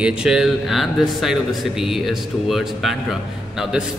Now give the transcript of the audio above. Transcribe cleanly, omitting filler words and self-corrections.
BHL, and this side of the city is towards Bandra. Now this